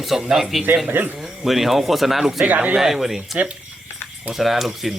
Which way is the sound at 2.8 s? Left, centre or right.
Centre.